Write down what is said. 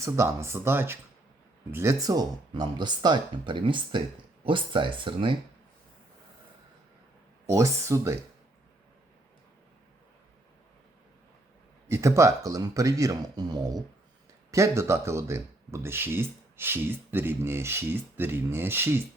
Дана задачка. Для цього нам достатньо перемістити ось цей сірник ось сюди. І тепер, коли ми перевіримо умову, 5 додати 1 буде 6, 6 дорівнює 6 дорівнює 6.